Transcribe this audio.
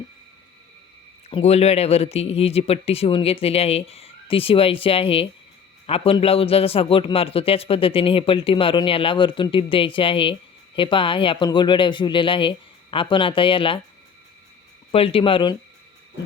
गोलवेड्यावरती ही जी पट्टी शिवून घेतलेली आहे ती शिवायची आहे. आपण ब्लाऊजला जसा गोट मारतो त्याच पद्धतीने हे पलटी मारून याला वरतून टीप द्यायची आहे. हे पहा, हे आपण गोलवेड्यावर शिवलेलं आहे. आपण आता याला पलटी मारून.